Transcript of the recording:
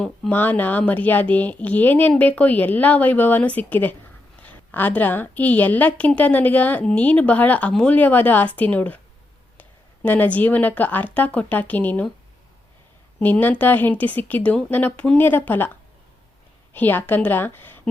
ಮಾನ ಮರ್ಯಾದೆ ಏನೇನು ಬೇಕೋ ಎಲ್ಲ ವೈಭವನೂ ಸಿಕ್ಕಿದೆ. ಆದ್ರೆ ಈ ಎಲ್ಲಕ್ಕಿಂತ ನನಗೆ ನೀನು ಬಹಳ ಅಮೂಲ್ಯವಾದ ಆಸ್ತಿ ನೋಡು. ನನ್ನ ಜೀವನಕ್ಕೆ ಅರ್ಥ ಕೊಟ್ಟಾಕಿ ನೀನು. ನಿನ್ನಂಥ ಹೆಂಡತಿ ಸಿಕ್ಕಿದ್ದು ನನ್ನ ಪುಣ್ಯದ ಫಲ. ಯಾಕಂದ್ರ.